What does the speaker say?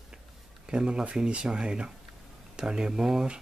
كامل la finition هايلة تاع les bords.